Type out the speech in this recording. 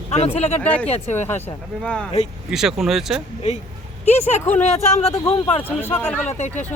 আমার ছেলেকে ডাকিয়েছে ওই হাসান। কিসে খুন হয়েছে? কিসে খুন হয়েছে? আমরা তো ঘুম পাড়ছি না সকালবেলাতে উঠে।